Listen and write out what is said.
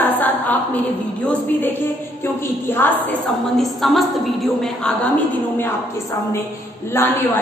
साथ साथ आप मेरे वीडियोस भी देखें, क्योंकि इतिहास से संबंधित समस्त वीडियो मैं आगामी दिनों में आपके सामने लाने वाली।